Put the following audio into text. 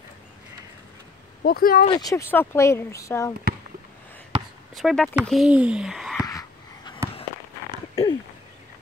We'll clean all the chips up later, so let's right back to game.